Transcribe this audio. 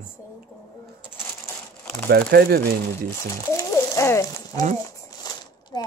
Berkay bebeğin hediyesi mi? Evet. Evet.